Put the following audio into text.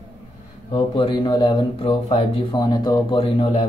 Oppo Reno 11 Pro 5G phone है। तो Oppo Reno 11।